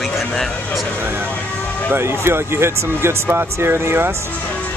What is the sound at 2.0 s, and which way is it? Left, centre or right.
Speech, right.